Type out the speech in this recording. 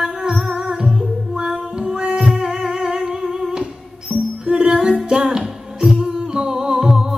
นวังเวง พระจะ มอ